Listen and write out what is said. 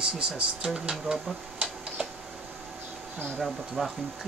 This is a Sterling robot vacuum.